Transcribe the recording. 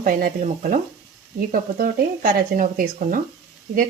Pineapple ముక్కలు ఈ కప్పుతోటి కరాచీ నూక తీసుకున్నాం. ఇదే.